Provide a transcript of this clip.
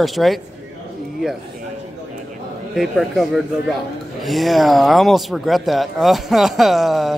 First, right? Yes. Paper covered the rock. Yeah, I almost regret that.